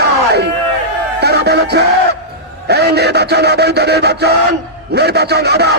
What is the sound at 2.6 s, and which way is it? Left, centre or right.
A man's voice, right.